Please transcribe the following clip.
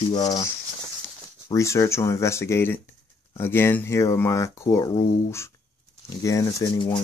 To research or investigate it. Again, here are my court rules. Again, if anyone